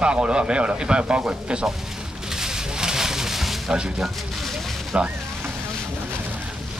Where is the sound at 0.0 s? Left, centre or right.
Right.